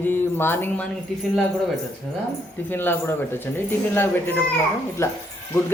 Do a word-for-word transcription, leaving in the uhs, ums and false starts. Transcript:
ఇది morning morning tiffin లాగా కూడా పెట్టచ్చు కదా, టిఫిన్ లాగా కూడా పెట్టచ్చు అండి. టిఫిన్ లాగా పెట్టేటప్పుడు మాత్రం ఇట్లా గుడ్.